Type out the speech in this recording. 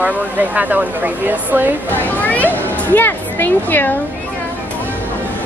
They had that one previously. Yes, thank you.